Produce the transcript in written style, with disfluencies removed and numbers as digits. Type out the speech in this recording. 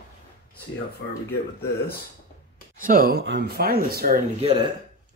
See how far we get with this. So I'm finally starting to get it.